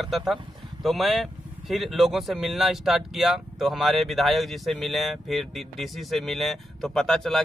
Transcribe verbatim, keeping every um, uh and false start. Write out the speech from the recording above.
करता था। तो मैं फिर लोगों से मिलना स्टार्ट किया, तो हमारे विधायक जी से मिले, फिर डी सी से मिले, तो पता चला।